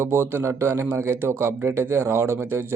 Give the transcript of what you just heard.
ఇవ్వబోతున్నట్టు అని మనకైతే ఒక అప్డేట్ అయితే రావడం అయితే.